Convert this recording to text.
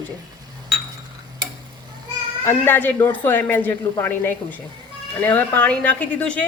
છે. અંદાજે 150 ml જેટલું પાણી નાખ્યું છે અને હવે પાણી નાખી દીધું છે.